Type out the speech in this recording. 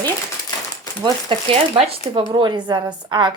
Ось таке, бачите, в Аврорі зараз акція.